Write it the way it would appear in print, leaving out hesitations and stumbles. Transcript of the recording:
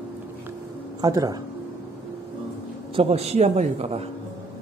아들아, 저거 시 한번 읽어봐.